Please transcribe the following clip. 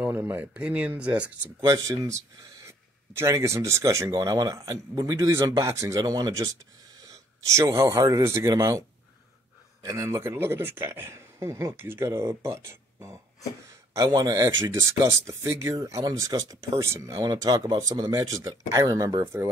Throwing in my opinions, asking some questions, trying to get some discussion going. When we do these unboxings, I don't want to just show how hard it is to get them out and then look at this guy. Oh, look, he's got a butt. Oh. I want to actually discuss the figure. I want to discuss the person. I want to talk about some of the matches that I remember if they're